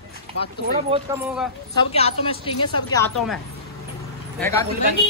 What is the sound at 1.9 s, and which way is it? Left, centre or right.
A woman's voice, centre.